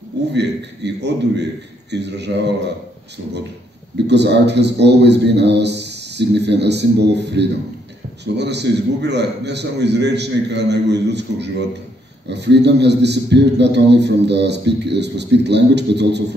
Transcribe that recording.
Uvijek i oduvijek izražavala slobodu. Because art has always been a significant, a symbol of freedom. Sloboda se izgubila ne samo iz rečnika, nego iz ljudskog života. Freedom has disappeared not only from the speak language, but also